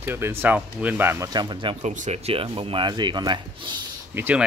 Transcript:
Trước đến sau, nguyên bản 100% không sửa chữa bông má gì con này. Cái chiếc này.